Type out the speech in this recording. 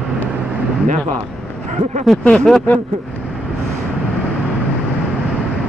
Never.